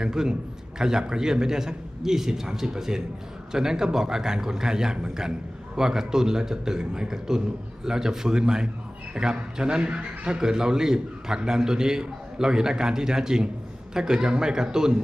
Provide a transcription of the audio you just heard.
ยังเพิ่งขยับเขยื้อนไปได้สัก 20-30% ฉะนั้นก็บอกอาการคนไข้ยากเหมือนกัน ว่ากระตุ้นแล้วจะตื่นไหมกระตุ้นแล้วจะฟื้นไหมนะครับฉะนั้นถ้าเกิดเรารีบผลักดันตัวนี้เราเห็นอาการที่แท้จริง ถ้าเกิดยังไม่กระตุ้น